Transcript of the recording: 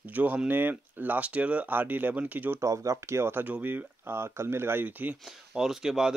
जो हमने last year RD11 की जो टॉप ग्राफ्ट किया हुआ था, जो भी कलमें लगाई हुई थी, और उसके बाद।